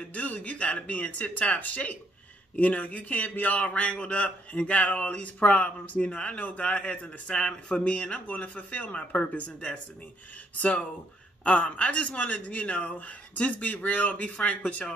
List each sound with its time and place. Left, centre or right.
0.1 s a man's voice: left
11.4 s a man's voice: left